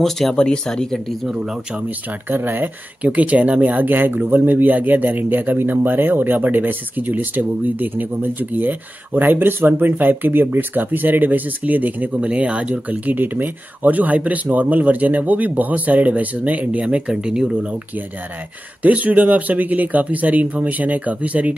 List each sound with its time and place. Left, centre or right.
0.0 s speech: centre
1.3 s speech: centre
1.9 s speech: right; by 17.7 s centre
18.8 s speech: right